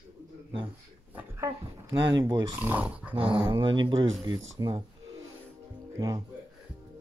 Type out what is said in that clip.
На. На, не бойся, на, она не брызгается, на. На.